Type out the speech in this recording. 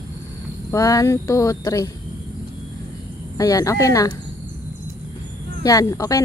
1, 2, 3. Ayan, okay na. Yan, okay.